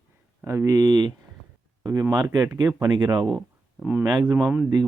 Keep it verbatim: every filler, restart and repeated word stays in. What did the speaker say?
అవి అవి మార్కెట్కి పనికిరావు. మ్యాక్సిమం దిగు.